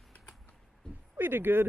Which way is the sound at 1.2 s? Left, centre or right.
Right.